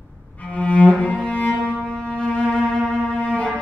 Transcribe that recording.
(no speech)